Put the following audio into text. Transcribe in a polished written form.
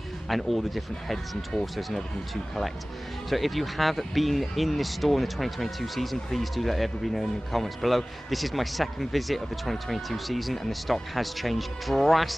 and all the different heads and torsos and everything to collect. So if you have been in this store in the 2022 season, please do let everybody know in the comments below. This is my second visit of the 2022 season, and the stock has changed drastically.